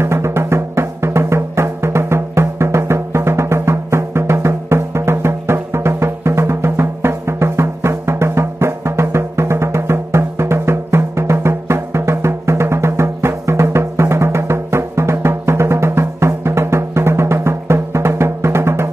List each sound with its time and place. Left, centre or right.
0.0 s music: right